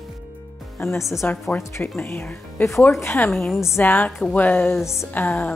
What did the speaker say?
And this is our fourth treatment here. Before coming, Zach was